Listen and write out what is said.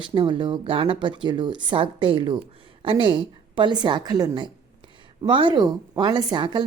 వైష్ణవులు, గాణపత్యులు, శాక్తేయులు అనే పలు శాఖలున్నాయి. వారు వాళ్ళ శాఖల.